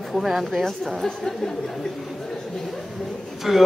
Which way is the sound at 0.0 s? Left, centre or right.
Centre.